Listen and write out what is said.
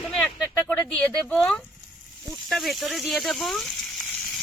আমি একটা একটা করে দিয়ে দেব, পুরটা ভেতরে দিয়ে দেব।